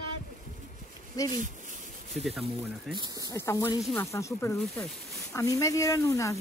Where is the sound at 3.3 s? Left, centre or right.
Centre.